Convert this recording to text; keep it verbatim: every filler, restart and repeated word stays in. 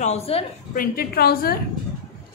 Trouser, printed trouser.